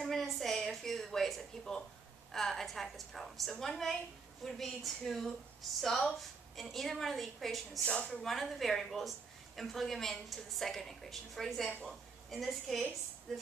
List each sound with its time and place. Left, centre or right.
0.0 s a woman's voice: centre
7.8 s a woman's voice: centre
8.2 s a woman's voice: centre